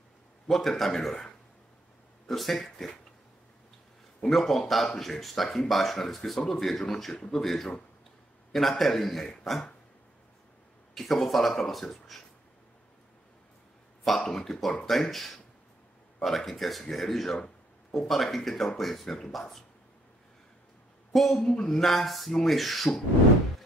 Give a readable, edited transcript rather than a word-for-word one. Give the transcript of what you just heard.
Vou tentar melhorar. Eu sempre tento. O meu contato, gente, está aqui embaixo na descrição do vídeo, no título do vídeo e na telinha aí, tá? O que que eu vou falar para vocês hoje? Fato muito importante para quem quer seguir a religião ou para quem quer ter um conhecimento básico. Como nasce um Exu?